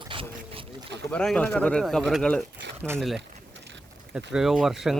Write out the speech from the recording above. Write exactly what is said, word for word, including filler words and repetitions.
കബറ് കബറുകൾ കണ്ടില്ലേ, എത്രയോ വർഷങ്ങൾ.